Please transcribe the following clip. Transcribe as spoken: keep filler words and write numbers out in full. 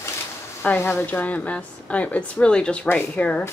I have a giant mess. I, it's really just right here.